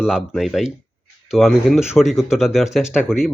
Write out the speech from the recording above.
লাভ নাই ভাই। তো আমি কিন্তু সঠিক উত্তরটা দেওয়ার চেষ্টা করি।